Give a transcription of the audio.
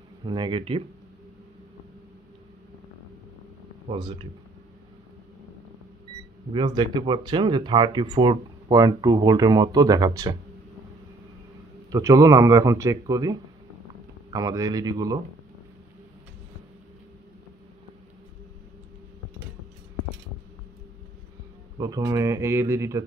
Negative, positive. Viewers দেখতে পাচ্ছেন যে 34.2 ভোল্টের মতো দেখাচ্ছে। তো চলুন আমরা এখন চেক করি আমাদের এলইডিগুলো। প্রথমে এই এলইডিটা।